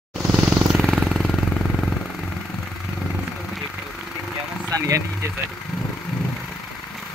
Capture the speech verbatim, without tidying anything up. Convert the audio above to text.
सांडग्या इथेच आहे.